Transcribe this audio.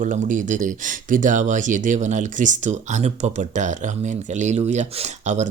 கொள்ள முடியுது. பிதாவாகிய தேவனால் கிறிஸ்து அனுப்பப்பட்டார். ஆமென், ஹல்லேலூயா. அவர்.